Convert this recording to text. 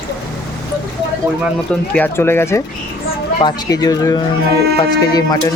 পরিমাণ মতন পেঁয়াজ চলে গেছে। 5 কেজি ওজন, 5 কেজি মাটন।